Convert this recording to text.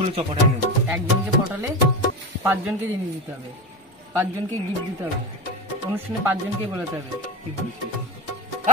চপটাই নেবো। একজনকে পটালে পাঁচজনকে জিনিস দিতে হবে, পাঁচজনকে গিফট দিতে হবে, অনুষ্ঠানে পাঁচজনকে বলাতে হবে। কি বলছিস?